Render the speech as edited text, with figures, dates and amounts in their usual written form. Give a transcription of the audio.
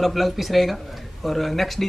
Blouse piece रहेगा। और next.